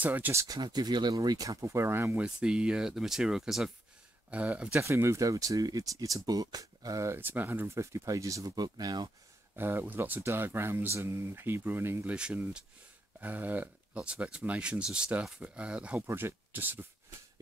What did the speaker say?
So I just kind of give you a little recap of where I am with the material, because I've definitely moved over to it's a book. It's about 150 pages of a book now, with lots of diagrams and Hebrew and English and lots of explanations of stuff. The whole project just sort of